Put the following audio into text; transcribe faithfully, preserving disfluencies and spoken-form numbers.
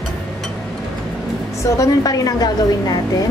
So, ganun pa rin ang gagawin natin.